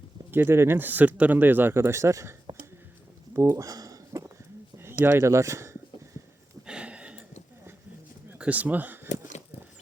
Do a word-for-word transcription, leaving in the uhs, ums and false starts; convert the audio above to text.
Gedele'nin sırtlarındayız arkadaşlar. Bu yaylalar kısmı.